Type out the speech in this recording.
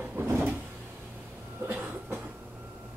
(no speech)